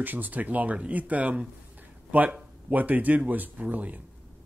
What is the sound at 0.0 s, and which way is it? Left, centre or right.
Speech, right.